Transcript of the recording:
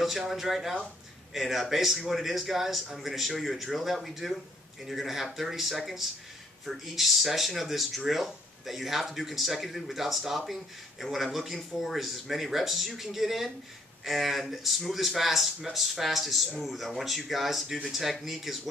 Challenge right now, and basically what it is, guys, I'm going to show you a drill that we do, and you're going to have 30 seconds for each session of this drill that you have to do consecutively without stopping. And what I'm looking for is as many reps as you can get in and smooth as fast, fast as smooth. I want you guys to do the technique as well.